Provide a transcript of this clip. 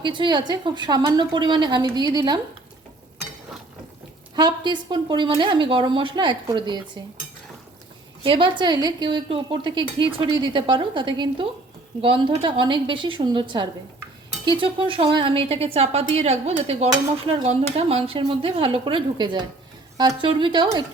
কিছুই আছে, খুব সামান্য পরিমাণে আমি দিয়ে দিলাম। হাফ টিস্পুন পরিমাণে আমি গরম মশলা অ্যাড করে দিয়েছি। এবার চাইলে কেউ একটু উপর থেকে ঘি ছড়িয়ে দিতে পারো, তাতে কিন্তু গন্ধটা অনেক বেশি সুন্দর ছাড়বে। কিছুক্ষণ সময় আমি এটাকে চাপা দিয়ে রাখবো, যাতে গরম মশলার গন্ধটা মাংসের মধ্যে ভালো করে ঢুকে যায় আর চর্বিটাও একটু।